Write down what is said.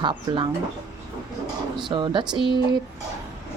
Half lang. So, that's it.